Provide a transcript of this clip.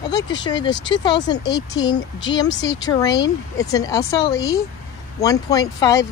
I'd like to show you this 2018 GMC Terrain. It's an SLE 1.5